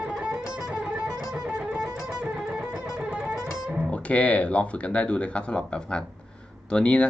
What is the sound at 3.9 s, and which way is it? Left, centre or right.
Speech, centre.